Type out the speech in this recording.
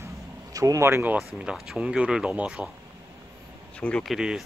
좋은 말인 것 같습니다. 종교를 넘어서 종교끼리.